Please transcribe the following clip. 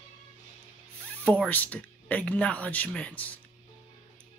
Forced acknowledgments.